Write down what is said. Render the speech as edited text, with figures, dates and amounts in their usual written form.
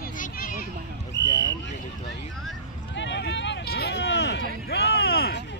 Again, give me 3. Run! Run!